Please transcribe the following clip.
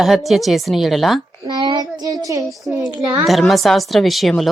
నరహత్య చేసిన యెడల, నరహత్య చేసిన ధర్మశాస్త్ర విషయములో.